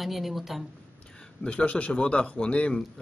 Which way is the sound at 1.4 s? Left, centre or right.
Left.